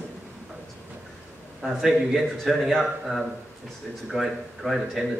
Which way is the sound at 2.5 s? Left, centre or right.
Centre.